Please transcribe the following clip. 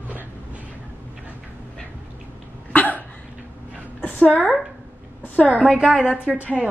Sir? Sir. My guy, that's your tail.